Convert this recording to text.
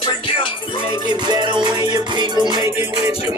Make it better when your people make it with you.